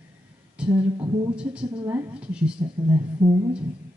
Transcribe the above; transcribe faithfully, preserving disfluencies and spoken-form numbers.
Turn a quarter to the left as you step the left forward.